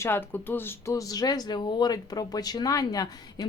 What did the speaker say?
Початку туз жезлів говорить про починання і.